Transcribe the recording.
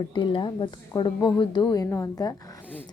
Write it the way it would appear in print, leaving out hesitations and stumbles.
ಕೊಟ್ಟಿಲ್ಲ, ಬಟ್ ಕೊಡಬಹುದು ಏನೋ ಅಂತ.